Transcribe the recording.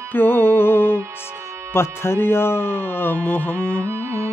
پیوس پتھر یا محمد۔